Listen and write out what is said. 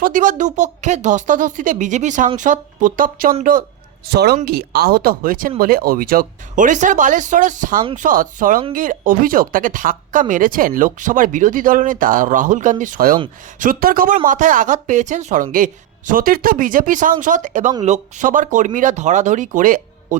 প্রতিবাদ দুপক্ষের ধস্তাধস্তিতে বিজেপি সাংসদ প্রতাপচন্দ্র ষড়ঙ্গী আহত হয়েছেন বলে অভিযোগ। ওড়িশার বালেশ্বরের সাংসদ ষড়ঙ্গীর অভিযোগ, তাকে ধাক্কা মেরেছেন লোকসভার বিরোধী দলনেতা রাহুল গান্ধী স্বয়ং। সূত্রের খবর, মাথায় আঘাত পেয়েছেন ষড়ঙ্গী। সতীর্থ বিজেপি সাংসদ এবং লোকসভার কর্মীরা ধরাধরি করে।